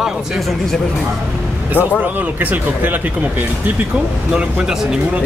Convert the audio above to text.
Son 15 pesos. Estamos probando lo que es el cóctel aquí como que el típico, no lo encuentras en ningún otro.